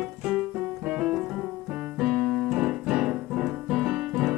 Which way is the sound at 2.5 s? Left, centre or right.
Centre.